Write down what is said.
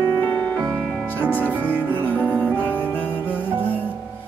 Senza fine, la, la, la, la, la.